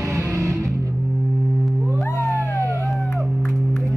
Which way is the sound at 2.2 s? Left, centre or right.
Right.